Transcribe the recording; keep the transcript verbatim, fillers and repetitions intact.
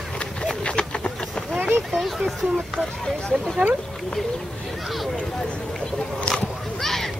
We already faced this team with Coach Thurston. ¿Ya empezaron?